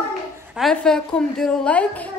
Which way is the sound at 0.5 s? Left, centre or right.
Centre.